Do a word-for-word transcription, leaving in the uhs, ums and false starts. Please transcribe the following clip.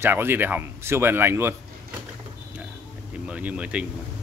Chả có gì để hỏng, siêu bền lành luôn. Đấy, thì mới như mới tinh.